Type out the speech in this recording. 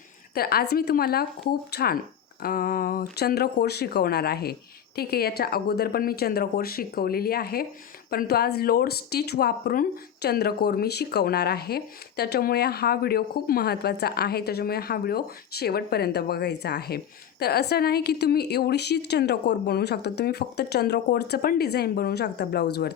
तर आज मी तुम्हाला खूप छान चंद्रकोर शिकवणार आहे. ठीक आहे, याच्या अगोदर पण मी चंद्रकोर शिकवलेली आहे, परंतु आज लोड स्टिच वापरून चंद्रकोर मी शिकवणार आहे. त्याच्यामुळे हा व्हिडिओ खूप महत्त्वाचा आहे, त्याच्यामुळे हा व्हिडिओ शेवटपर्यंत बघायचा आहे. तर असं नाही की तुम्ही एवढीशीच चंद्रकोर बनवू शकता, तुम्ही फक्त चंद्रकोरचं पण डिझाईन बनवू शकता ब्लाऊजवर.